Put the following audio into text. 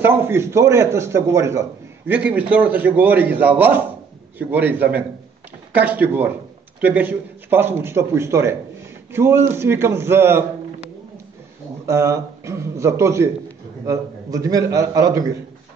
Само в историята ще се говори за вас. Викам, историята ще говори и за вас, ще говори и за мен. Как ще говори? Той беше Спасов учител по история. Чува си, викам, за този Владимир Радомир.